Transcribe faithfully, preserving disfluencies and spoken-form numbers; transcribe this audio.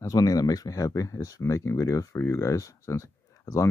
That's one thing that makes me happy, is making videos for you guys, since as long